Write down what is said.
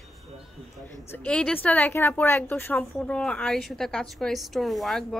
এই ড্রেসটা দেখেন আপুরা, একদম সম্পূর্ণ আড়ি সুতা কাজ করে, স্টোন ওয়ার্ক।